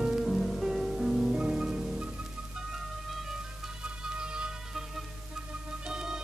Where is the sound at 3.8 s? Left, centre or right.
Right.